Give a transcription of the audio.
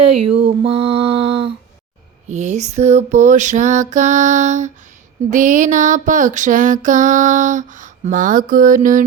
చేయుమా. యేసు పోషక దీన పక్షక మాకు.